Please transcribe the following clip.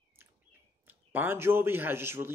Bon Jovi has just released.